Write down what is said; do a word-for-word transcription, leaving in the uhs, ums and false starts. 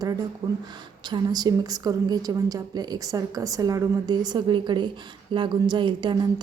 टाकून छान असे मिक्स करून घ्यायचे, म्हणजे आपल्या एकसारखं असं लाडूमध्ये सगळीकडे लागून जाईल. त्यानंतर.